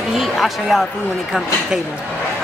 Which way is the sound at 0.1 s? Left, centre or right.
Centre.